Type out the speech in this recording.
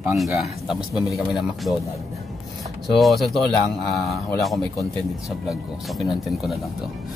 Pampanga. Tapos bumili kami ng McDonald's. So sa totoo lang, wala akong may content dito sa vlog ko. So kinontent ko na lang to.